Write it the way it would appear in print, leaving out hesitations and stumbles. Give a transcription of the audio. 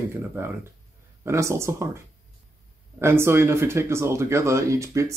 Thinking about it. And that's also hard. And so, you know, if you take this all together, each bit.